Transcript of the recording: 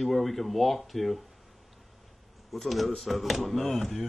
Where we can walk to. What's on the other side of this window? No, dude.